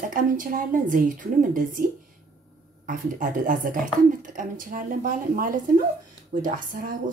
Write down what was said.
መጠቀም እንችላለን። ዘይቱንም እንደዚህ አዘጋጅተን መጠቀም እንችላለን ማለት ነው። ወደ አሰራሩ።